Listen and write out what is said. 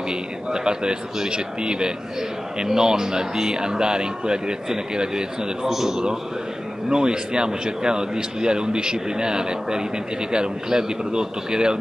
Da parte delle strutture ricettive e non di andare in quella direzione che è la direzione del futuro. Noi stiamo cercando di studiare un disciplinare per identificare un club di prodotto che realmente